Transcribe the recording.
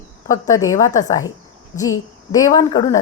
फक्त देवातच आहे, जी देवांकडूनच.